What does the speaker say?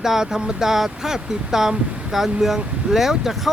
ดาธรรมดาถ้าติดตามการเมืองแล้วจะเข้า